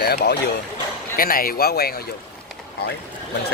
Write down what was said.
Sẽ bỏ dừa. Cái này quá quen rồi, dừa. Hỏi mình sẽ.